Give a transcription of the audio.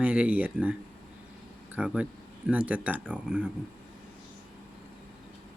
ไม่ละเอียดนะ เขาก็น่าจะตัดออกนะครับผม